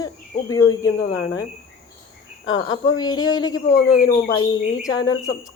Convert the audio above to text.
ഉപയോഗിക്കുന്നതാണ്. അപ്പോൾ വീഡിയോയിലേക്ക് പോകുന്നതിന് മുമ്പായി ഈ ചാനൽ.